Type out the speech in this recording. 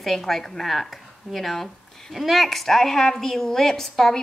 Think like MAC, you know. Next, I have the Lips Bobbi.